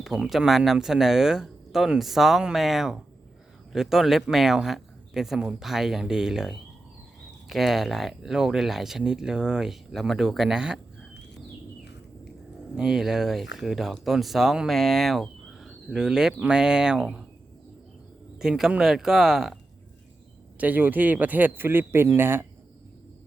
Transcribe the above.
ผมจะมานำเสนอต้นซ้องแมว หรือต้นเล็บแมวฮะ เป็นสมุนไพรอย่างดีเลย แก้หลายโรคได้หลายชนิดเลย เรามาดูกันนะฮะ นี่เลยคือดอกต้นซ้องแมว หรือเล็บแมว ถิ่นกำเนิดก็จะอยู่ที่ประเทศฟิลิปปินส์นะฮะ